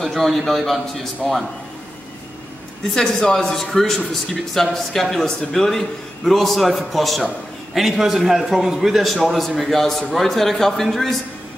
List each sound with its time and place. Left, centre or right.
0.0 s a man's voice: centre
2.9 s a man's voice: centre